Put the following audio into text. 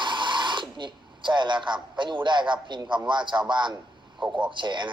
คลิปนี้ใช่แล้วครับ ไปดูได้ครับพิมพ์คำว่าชาวบ้านกกอกแฉนะ